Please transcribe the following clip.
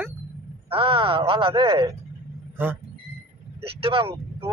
వాళ్ళు అదే జస్ట్ మేము.